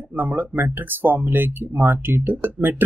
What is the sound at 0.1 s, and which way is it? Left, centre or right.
Speech, right.